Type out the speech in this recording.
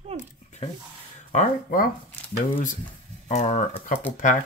Okay. All right. Well, those are a couple packs.